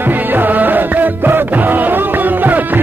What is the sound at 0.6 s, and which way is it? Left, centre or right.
Music, right.